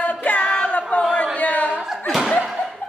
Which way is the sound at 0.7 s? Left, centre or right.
Left.